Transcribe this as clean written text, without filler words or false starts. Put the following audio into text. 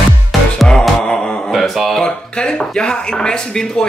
Godt. Krille, jeg har en masse vindruer.